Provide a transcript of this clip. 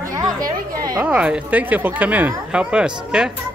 Yeah, very good. All right, thank you for coming. Help us, okay?